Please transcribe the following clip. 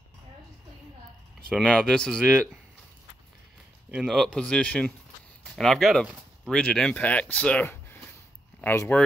So now this is it in the up position, and I've got a Ridgid impact, so I was worried.